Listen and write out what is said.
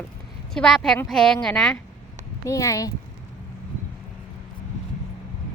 ที่ว่าแพงๆอะนะ นี่ไง